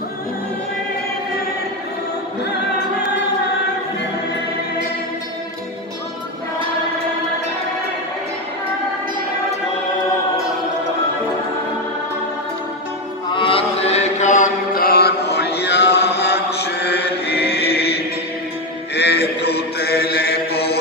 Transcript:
A te cantano gli angeli e tutte le